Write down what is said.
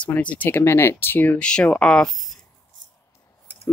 Just wanted to take a minute to show off.